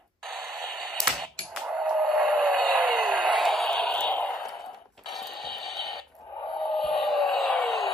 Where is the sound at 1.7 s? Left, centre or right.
Centre.